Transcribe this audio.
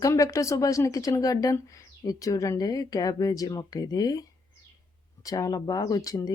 Welcome back to Subhashini kitchen garden. ఇది చూడండి, cabbage మొక్క. ఇది చాలా బాగా వచ్చింది.